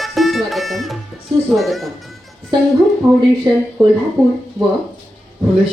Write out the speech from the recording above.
सुस्वागतम, सुस्वागतम. संघम फाउंडेशन कोल्हापूर व फुले.